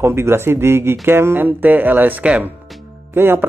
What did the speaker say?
Konfigurasi Digicam MTLS Cam. Oke, yang